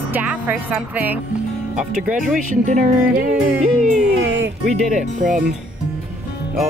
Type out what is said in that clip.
Staff or something. Off to graduation dinner. Yay! Yay! We did it from, oh,